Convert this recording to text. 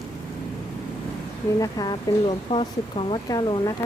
นี่นะคะ เป็นหลวงพ่อสุดของวัดกาหลงนะคะ